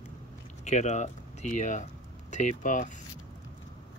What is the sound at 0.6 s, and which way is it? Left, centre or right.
Speech, left.